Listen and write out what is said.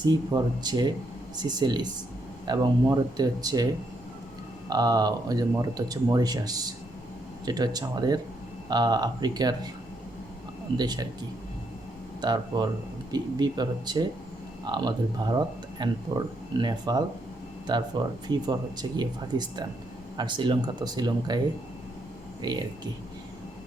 C for হচ্ছে সিসেলিস এবং মরতে হচ্ছে ওই যে মরতে হচ্ছে মরিশাস, যেটা হচ্ছে আমাদের আফ্রিকার দেশ আর কি। তারপর বি ফর হচ্ছে আমাদের ভারত, এন ফর নেপাল, তারপর ফি ফর হচ্ছে গিয়ে পাকিস্তান, আর শ্রীলঙ্কা তো শ্রীলঙ্কায়, এই আর কি।